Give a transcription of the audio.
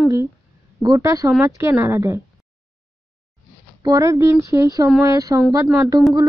গোটা সমাজকে নাড়া দেয়। পরের দিন সেই সময়ের সংবাদ মাধ্যমগুলো।